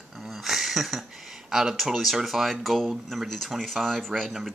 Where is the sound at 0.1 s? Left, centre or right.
Centre.